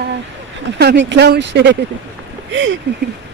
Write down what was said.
Ang aming clamshell.